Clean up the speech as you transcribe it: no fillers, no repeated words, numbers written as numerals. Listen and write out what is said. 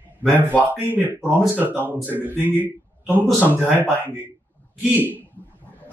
मैं वाकई में प्रॉमिस करता हूं, उनसे मिलेंगे तो उनको समझाए पाएंगे कि।